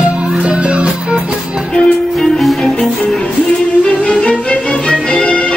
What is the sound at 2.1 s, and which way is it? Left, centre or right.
Music, centre.